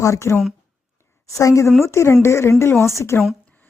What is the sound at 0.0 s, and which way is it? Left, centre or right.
Speech, left.